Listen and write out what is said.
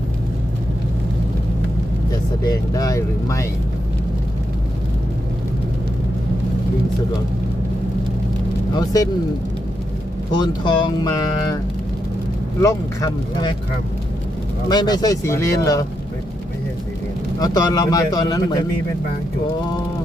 จะแสดงได้หรือไม่ วิ่งสะดวก เอาเส้นโพนทองมาล่องคำใช่ไหม ครับ ไม่ใช่สีเลนเหรอ ไม่ใช่สีเลน เอาตอนเรามาตอนนั้นเหมือน จะมีเป็นบางจุด โอ้